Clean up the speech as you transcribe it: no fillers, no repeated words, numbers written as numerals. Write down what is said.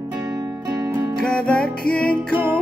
Cada quien con